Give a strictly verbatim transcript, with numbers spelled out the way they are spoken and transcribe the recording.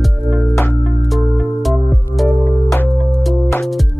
(no speech)